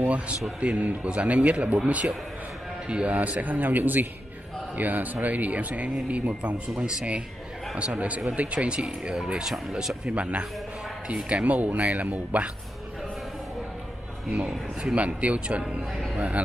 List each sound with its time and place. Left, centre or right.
0.0 s a man's voice: right
10.1 s a man's voice: right
14.3 s a man's voice: right